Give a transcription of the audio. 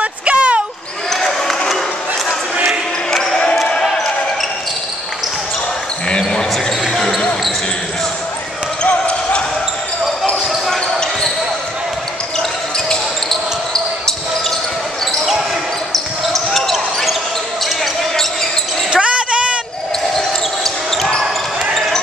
Let's go! And 1 second free throw for the Crusaders. Drive him!